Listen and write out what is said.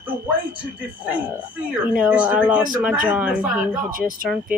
The way to defeat fear is to begin to I lost my John. He had magnify God. just turned